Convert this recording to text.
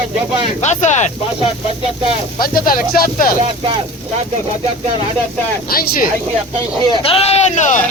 54. 62. 65, 75. 75, 76. 76, 76, 77, 78. 80. 80, 81. 99.